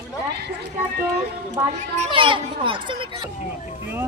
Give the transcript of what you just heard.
100 metre দৌড় বালিকা ক বিভাগ। সীমা তৃতীয়।